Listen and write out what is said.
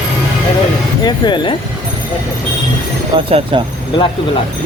FL। আচ্ছা আচ্ছা, black to black.